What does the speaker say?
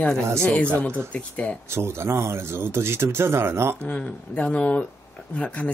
アルにね、映像も撮ってきて。そうだな、あれずっとじっと見てたならな。うん。で、ほら、亀。